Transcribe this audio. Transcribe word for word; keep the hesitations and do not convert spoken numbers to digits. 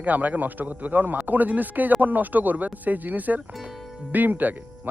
আমরা নষ্ট করতে পারি, কারণ কোনো জিনিসকেই যখন নষ্ট করবেন সেই জিনিসের ডিমটাকে।